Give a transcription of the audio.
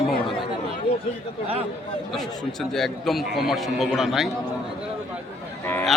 সম্ভাবনা নাই। দর্শক শুনছেন যে একদম কমার সম্ভাবনা নাই।